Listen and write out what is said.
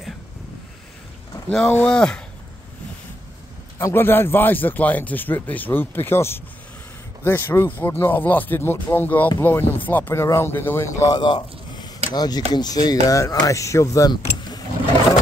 Now, I'm glad I advised the client to strip this roof, because this roof would not have lasted much longer, blowing and flapping around in the wind like that. As you can see there, I shoved them.